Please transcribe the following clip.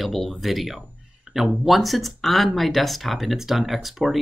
Video. Now, once it's on my desktop and it's done exporting,